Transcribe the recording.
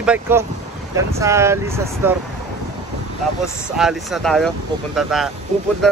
Bike ko dyan sa Lisa Store. Tapos alis na tayo. Pupunta.